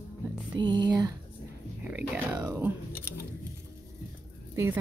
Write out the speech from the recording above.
Let's see. Here we go. These